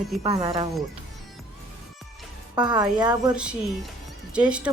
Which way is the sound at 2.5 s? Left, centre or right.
Centre.